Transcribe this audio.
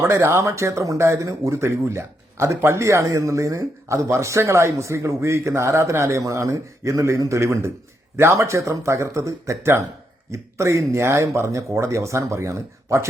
അവിടെ രാമക്ഷേത്രം ഉണ്ടായതിന് ഒരു തെളിവുമില്ല. അത് പള്ളിയാണ് എന്നുള്ളതിന്, അത് വർഷങ്ങളായി മുസ്ലിങ്ങൾ ഉപയോഗിക്കുന്ന ആരാധനാലയമാണ് എന്നുള്ളതിനും തെളിവുണ്ട്. രാമക്ഷേത്രം തകർത്തത് തെറ്റാണ്. ഇത്രയും ന്യായം പറഞ്ഞ കോടതി അവസാനം പറയാണ്, പക്ഷേ